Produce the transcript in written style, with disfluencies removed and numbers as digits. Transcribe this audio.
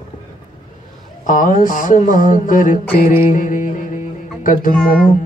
آسمان گر تيري قدمون.